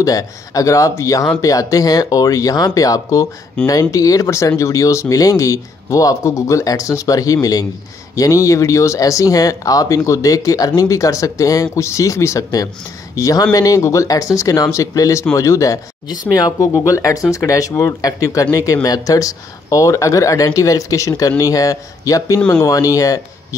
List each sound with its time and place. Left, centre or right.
0.0 s speech: left
3.6 s speech: centre
3.9 s speech: left
16.1 s speech: left
16.5 s speech: left